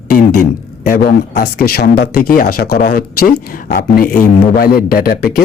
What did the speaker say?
3 দিন। এবং আজকে সন্ধ্যা থেকেই আশা করা হচ্ছে আপনি এই মোবাইলের ডেটা প্যাকেজ।